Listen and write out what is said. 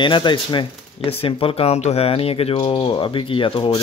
मेहनत है इसमें, ये सिंपल काम तो है नहीं है कि जो अभी किया तो हो जाए।